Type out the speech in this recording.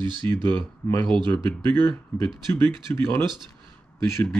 You see my holes are a bit bigger, a bit too big to be honest. They should be